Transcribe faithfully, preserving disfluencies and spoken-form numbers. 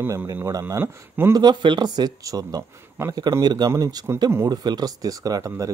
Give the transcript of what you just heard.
మెమరీని కూడా అన్నాను. ముందుగా ఫిల్టర్స్ వేసి చూద్దాం. మనకి ఇక్కడ మీరు గమనించుకుంటే మూడు ఫిల్టర్స్ తీసుకురావడం జరిగింది.